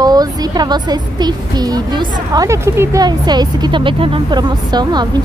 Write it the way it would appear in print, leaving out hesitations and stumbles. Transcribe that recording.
12 pra vocês que têm filhos. Olha que lindo esse. Esse aqui também tá na promoção, ó,